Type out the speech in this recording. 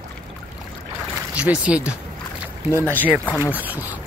Je vais essayer de nager et prendre mon souffle.